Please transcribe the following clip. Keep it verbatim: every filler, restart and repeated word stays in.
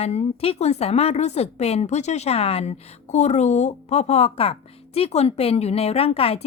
ที่คุณสามารถรู้สึกเป็นผู้เชี่ยวชาญ ผู้รู้พอๆกับที่คุณเป็นอยู่ในร่างกาย